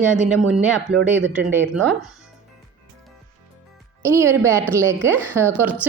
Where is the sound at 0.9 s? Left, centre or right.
Right.